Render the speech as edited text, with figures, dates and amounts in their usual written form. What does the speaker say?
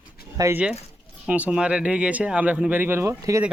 এই যে অংশুমা রেডি হয়ে গিয়েছে, আমরা এখন বেরিয়ে পড়বো, ঠিক আছে।